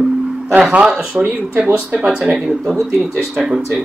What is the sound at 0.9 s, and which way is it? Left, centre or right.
Speech, centre.